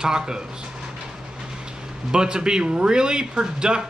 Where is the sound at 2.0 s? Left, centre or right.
Right.